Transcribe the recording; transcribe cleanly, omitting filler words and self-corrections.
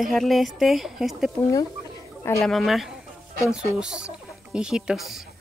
Dejarle este puño a la mamá con sus hijitos.